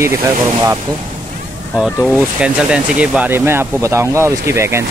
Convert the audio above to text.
Refer करूँगा आपको। और तो उस कंसल्टेंसी के बारे में आपको बताऊँगा और इसकी वैकेंसी।